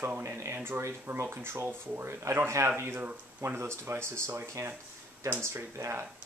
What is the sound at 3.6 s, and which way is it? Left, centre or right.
Speech, right.